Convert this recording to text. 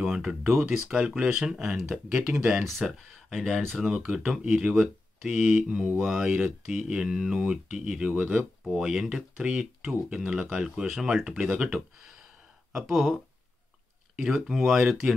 Want to do this calculation and getting the answer. അതിന്റെ answer നമുക്ക് കിട്ടും 23,820.32 എന്നുള്ള കാൽക്കുലേഷൻ മൾട്ടിപ്ലൈ ചെയ്താൽ കിട്ടും. അപ്പോൾ 23,000.